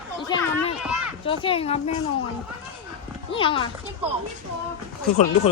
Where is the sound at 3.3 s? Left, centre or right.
Centre.